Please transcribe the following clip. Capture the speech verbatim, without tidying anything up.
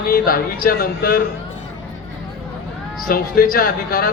आम्ही दहावीच्या नंतर संस्थेच्या अधिकारात.